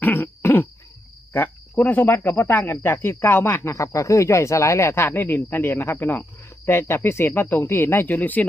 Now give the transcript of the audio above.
ก็คุณสมบัติกับบ่ต่างกันจากที่กล่าวมานะครับ ก็คือย่อยสลายแร่ธาตุในดินนั่นเองนะครับพี่น้องแต่จะพิเศษมาตรงที่ในจุลินทรีย์